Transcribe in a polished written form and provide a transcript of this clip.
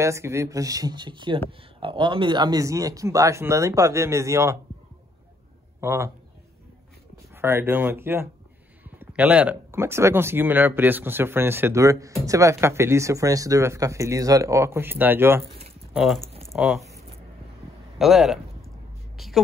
Peça que veio pra gente aqui, ó. Ó a mesinha aqui embaixo, não dá nem pra ver a mesinha, ó. Ó. Fardão aqui, ó. Galera, como é que você vai conseguir o melhor preço com o seu fornecedor? Você vai ficar feliz, seu fornecedor vai ficar feliz. Olha, ó a quantidade, ó. Ó, ó. Galera, o que que eu